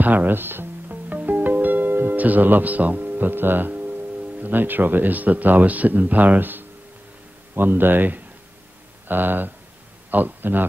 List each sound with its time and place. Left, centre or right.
0.0 s music: right
1.0 s speech: right